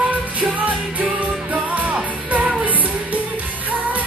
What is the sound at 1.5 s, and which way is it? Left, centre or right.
Music, right.